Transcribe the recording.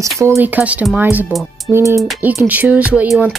It's fully customizable, meaning you can choose what you want.